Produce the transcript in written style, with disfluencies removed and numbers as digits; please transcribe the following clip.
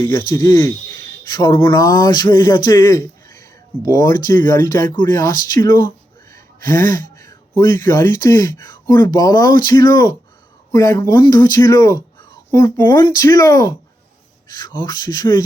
গেছে রে, সর্বনাশ হয়ে গেছে। বর যে গাড়িটায় করে আসছিল, হ্যাঁ, ওই গাড়িতে ওর বাবাও ছিল, ওর এক বন্ধু ছিল, ওর বোন ছিল, সব শেষ হয়ে।